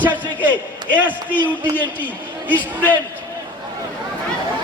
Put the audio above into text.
রেখে STUDENT student.